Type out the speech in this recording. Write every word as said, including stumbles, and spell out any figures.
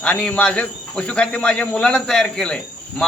आणि माझं पशुखाद्य माझ्या मुलानं तयार केलं आहे.